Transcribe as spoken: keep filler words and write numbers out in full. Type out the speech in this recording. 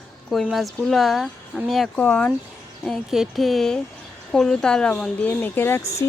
কই মাছগুলো আমি এখন কেটে হলুদ আর লবণ দিয়ে মেখে রাখছি।